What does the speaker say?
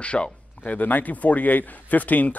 Show. Okay, the 1948 15